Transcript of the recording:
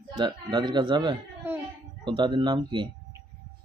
দাদির কাছে যাবে? তো দাদির নাম কি?